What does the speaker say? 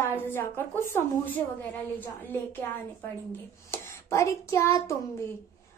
से जाकर कुछ समोसे वगैरह लेके आने पड़ेंगे। पर क्या तुम भी।